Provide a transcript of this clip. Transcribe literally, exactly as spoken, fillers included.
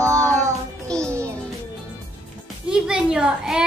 Even your